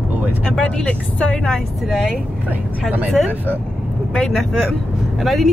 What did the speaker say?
Always. And Bradley looks so nice today. Thanks. I made an effort. Made an effort. And I didn't.